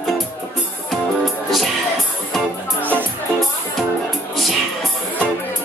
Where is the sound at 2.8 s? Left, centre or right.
Right.